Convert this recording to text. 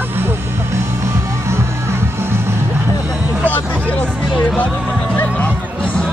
A ty się rozwinął, jebany.